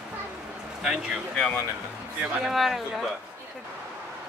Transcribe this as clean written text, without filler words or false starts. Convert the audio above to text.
Thank you. Fi amanillah. Fi amanillah. Goodbye.